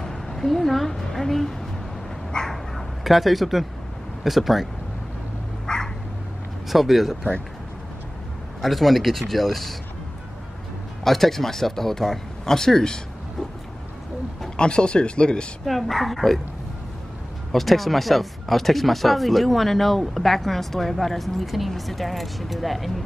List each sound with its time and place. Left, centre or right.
0.0 s a woman's voice: centre
2.3 s dog: left
3.0 s speech: centre
5.7 s dog: left
6.7 s speech: centre
8.5 s speech: centre
11.1 s speech: centre
14.6 s speech: left
15.6 s speech: centre
17.5 s speech: centre